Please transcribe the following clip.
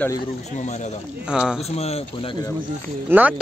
Group उसमें मारा था। हाँ। उसमें कोना करा। ना।